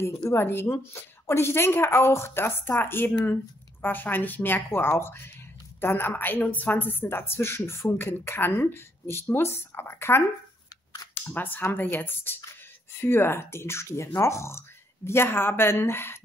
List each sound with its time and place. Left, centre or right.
0.3 s a woman's voice: left
11.2 s a woman's voice: left